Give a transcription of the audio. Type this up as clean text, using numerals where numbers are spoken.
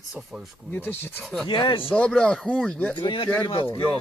Cofa już, kurwa. Nie, też się cofa. Wiesz! Dobra, chuj, nie, nie pierdol. Jo.